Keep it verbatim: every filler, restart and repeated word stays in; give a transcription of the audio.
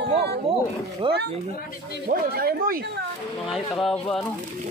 Boy, kaya boy. Mga ayos, taka ba ano?